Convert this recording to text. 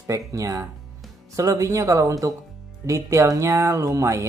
Speknya. Selebihnya kalau untuk detailnya lumayan.